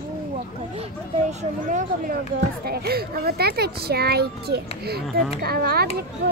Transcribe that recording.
Тут еще много-много осталось. А вот это чайки. Тут кораблик.